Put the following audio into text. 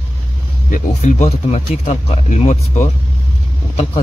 وفي ال boîte automatique تلقى ال mode sport وتلقى.